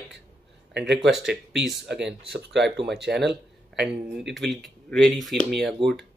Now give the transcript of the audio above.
And request it, please again subscribe to my channel, and it will really feel me a good.